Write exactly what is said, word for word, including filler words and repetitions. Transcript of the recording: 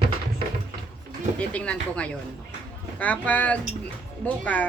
Titingnan ko ngayon. Kapag bukas,